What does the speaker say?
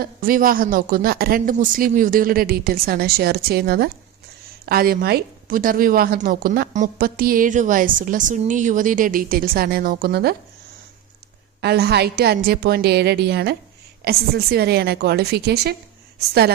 വിവാഹം നോക്കുന്ന രണ്ട് മുസ്ലിം യുവതികളുടെ ഡീറ്റെയിൽസ് ആണ് ഷെയർ ചെയ്യുന്നത്. ആദ്യമായി പുനർവിവാഹം നോക്കുന്ന 37 വയസ്സുള്ള സുന്നി യുവതിയുടെ ഡീറ്റെയിൽസ് ആണ് നോക്കുന്നത്. ആളുടെ ഹൈറ്റ് 5.7 അടിയാണ്. SSLC വരെയാണ് ക്വാളിഫിക്കേഷൻ. സ്ഥലം.